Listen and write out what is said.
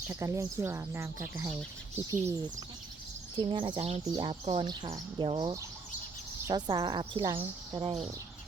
ถ้าการเรียงคิวอาบน้ำค่ะก็ให้พี่ๆ ทีมงานอาจารย์ดนตรีอาบก่อนค่ะ เดี๋ยว สาวๆอาบทีหลังก็ได้